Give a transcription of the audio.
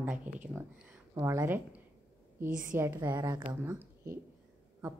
ഉണ്ടാക്കിയിരിക്കുന്നത്. വളരെ ഈസിയായിട്ട് തയ്യാറാക്കാവുന്ന ഈ.